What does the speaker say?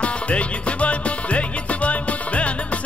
De git Bayburt, de git Bayburt, benim.